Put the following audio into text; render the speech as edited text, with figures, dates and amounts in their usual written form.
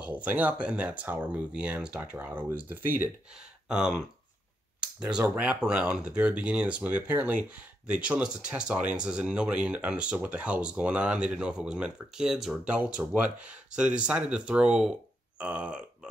Whole thing up, and that's how our movie ends. Dr. Otto is defeated. There's a wraparound at the very beginning of this movie. Apparently, they'd shown this to test audiences, and nobody understood what the hell was going on. They didn't know if it was meant for kids or adults or what. So they decided to throw